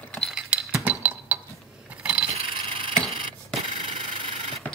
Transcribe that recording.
(no speech)